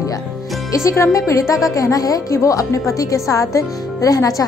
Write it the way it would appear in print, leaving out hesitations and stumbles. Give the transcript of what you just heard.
लिया। इसी क्रम में पीड़िता का कहना है कि वो अपने पति के साथ रहना चाहती।